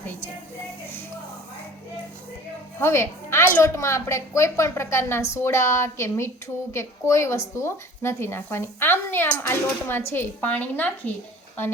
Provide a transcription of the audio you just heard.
થઈ જાય. હવે આ લોટમાં આપણે કોઈ પણ પ્રકારના સોડા કે મીઠું કે કોઈ વસ્તુ નથી નાખવાની. આમને આમ આ લોટમાં છે એ પાણી નાખી અને.